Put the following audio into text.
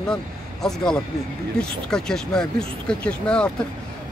Az qalıb bir sutka keçməyə, bir sutka keçməyə artıq.